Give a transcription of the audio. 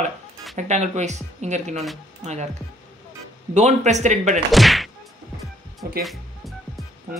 Rectangle twice. இங்கே இருக்கு இன்னொன்று. இதாக இருக்குது. Don't press the red button. Okay.